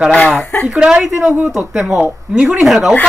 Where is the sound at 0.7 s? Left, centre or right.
Centre.